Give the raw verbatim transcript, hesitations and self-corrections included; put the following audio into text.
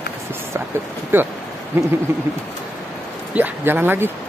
Kasih satu gitu. Ya, jalan lagi.